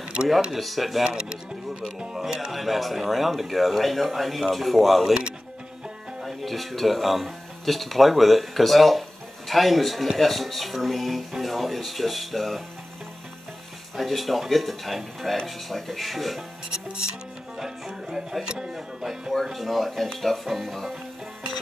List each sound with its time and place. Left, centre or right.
0.1 s speech: right
0.6 s speech: centre
1.0 s speech: centre
6.2 s speech: centre
13.9 s speech: centre
17.6 s speech: centre
19.4 s speech: centre